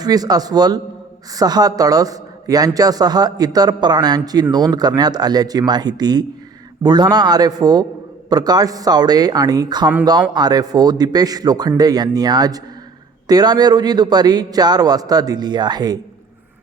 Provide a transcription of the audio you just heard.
25 अस्वल, 6 तडस यांच्यासह इतर प्राण्यांची नोंद करण्यात आल्याची माहिती बुलढाणा RFO Prakash Sawade आणि खामगाव RFO Dipesh Lokhande यांनी आज 13 मे रोजी दुपारी 4 वाजता दिली आहे.